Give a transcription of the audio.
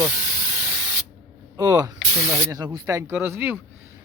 О, сильно, звісно, густенько розвів.